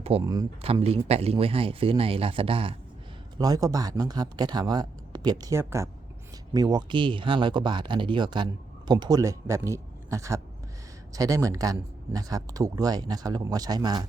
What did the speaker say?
ผมทำลิงก์แปะลิงก์ไว้ให้ซื้อใน Lazada 100 กว่าบาทมั้งครับ แกถามว่าเปรียบเทียบกับ Milwaukee 500 กว่าบาท อันไหนดีกว่ากัน ผมพูดเลยแบบนี้นะครับ ใช้ได้เหมือนกันนะครับ ถูกด้วยนะครับ แล้วผมก็ใช้มา